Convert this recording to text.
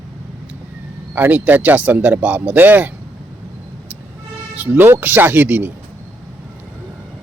आणि त्याच्या संदर्भामध्ये लोकशाही दिनी.